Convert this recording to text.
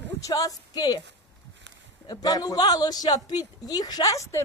Участки. Планувалося під їх шестеро.